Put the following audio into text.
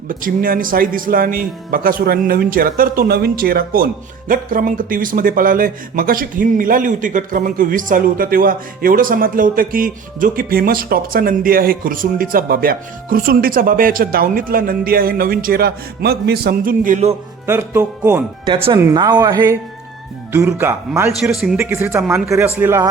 चिमणे आणि साई दिसला आणि बकासूर आणि नवीन चेहरा. तर तो नवीन चेहरा कोण? गट क्रमांक 23 मध्ये पळालाय. मगाशी हिंट मिळाली होती, गट क्रमांक 20 चालू होता तेव्हा एवढं समजलं होतं की जो की फेमस टॉपचा नंदी आहे खुरसुंडीचा बाब्या. खुरसुंडीचा बाब्या याच्या दावणीतला नंदी आहे, नवीन चेहरा. मग मी समजून गेलो तर तो कोण? त्याचं नाव आहे दुर्गा. माळशिरस हिंद केसरीचा मानकरी असलेला हा.